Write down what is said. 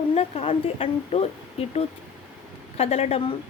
ఉన్న కాంతి అటూ ఇటూ కదలడం.